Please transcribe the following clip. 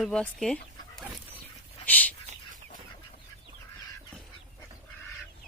আজকে।